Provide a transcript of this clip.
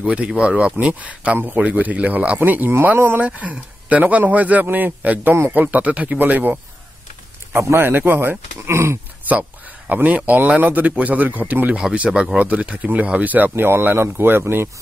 গৈ থাকিব আৰু আপুনি কামবোৰ কৰি গৈ থাকিলে হ'ল। আপুনি ইমানো মানে তেনেকুৱা নহয় যে আপুনি একদম অকল তাতে থাকিব লাগিব। আপোনাৰ এনেকুৱা হয়, চাওক, আপুনি অনলাইনত যদি পইচা যদি ঘটিম বুলি ভাবিছে বা ঘৰত যদি থাকিম বুলি ভাবিছে, আপুনি অনলাইনত গৈ আপুনি।